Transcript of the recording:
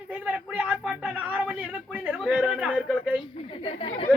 செய்து வரக்கூடிய ஆர்ப்பாட்டம் ஆரவள்ளி எழுதக்கூடிய நிறுவனம். மேற்கலக்கை.